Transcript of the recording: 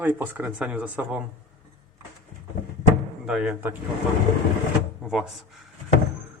No i po skręceniu ze sobą daje taki oto włas.